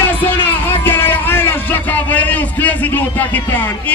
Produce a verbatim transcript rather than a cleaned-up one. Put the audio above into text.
Son, a hot girl, your eyelash jack off and you use crazy glue tack it on.